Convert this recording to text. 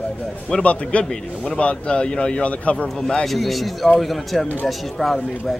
Like that. What about the good media? What about, you know, you're on the cover of a magazine? She's always going to tell me that she's proud of me, but